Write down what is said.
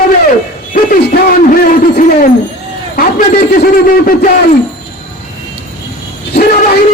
প্রতিষ্ঠান হয়ে উঠেছিলেন। আপনাদেরকে শুধু বলতে চাই, সেনাবাহিনী।